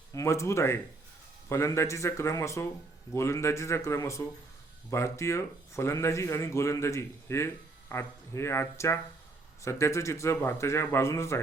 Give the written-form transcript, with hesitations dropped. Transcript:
मजबूत आहे. फलंदाजीचा क्रम असो, गोलंदाजीचा क्रम असो, भारतीय फलंदाजी आणि गोलंदाजी हे आजच्या सध्याचं चित्र भारताच्या बाजूनच आहे.